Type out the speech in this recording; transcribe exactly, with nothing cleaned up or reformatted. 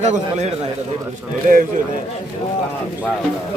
কাগজ। এটা।